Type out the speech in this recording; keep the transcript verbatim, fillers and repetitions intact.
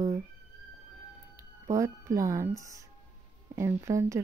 Pot plants in front of.